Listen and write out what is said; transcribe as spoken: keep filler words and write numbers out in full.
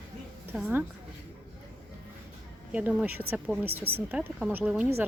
Так. Я думаю, що це повністю синтетика, можливо, ні. Зараз.